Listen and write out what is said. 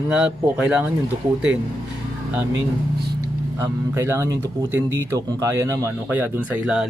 Nga po, kailangan yung dukutin. I mean, kailangan yung dukutin dito kung kaya naman, o kaya dun sa ilalim.